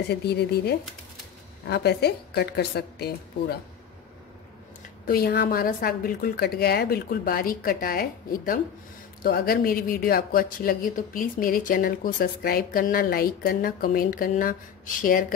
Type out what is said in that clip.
ऐसे धीरे धीरे आप ऐसे कट कर सकते हैं पूरा। तो यहाँ हमारा साग बिल्कुल कट गया है, बिल्कुल बारीक कटा है एकदम। तो अगर मेरी वीडियो आपको अच्छी लगी हो तो प्लीज़ मेरे चैनल को सब्सक्राइब करना, लाइक करना, कमेंट करना, शेयर करना।